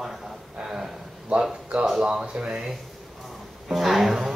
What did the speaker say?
นะครับ บอสก็ร้องใช่ไหม ไม่ใช่ครับ